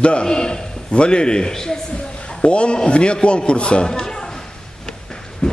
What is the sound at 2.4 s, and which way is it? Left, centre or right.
Speech, left.